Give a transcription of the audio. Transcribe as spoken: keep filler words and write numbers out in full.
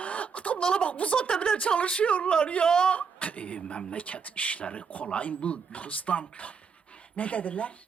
Adamlara bak, bu saatte bile çalışıyorlar ya. E, memleket işleri kolay mı Gülistan? Ne dediler?